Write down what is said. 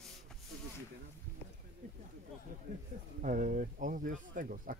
On jest z tego, z